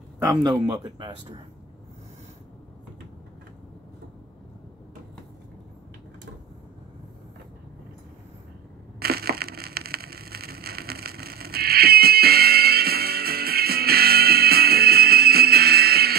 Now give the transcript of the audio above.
I'm no Muppet Master.